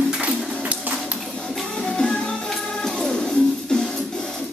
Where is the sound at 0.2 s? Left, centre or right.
Right.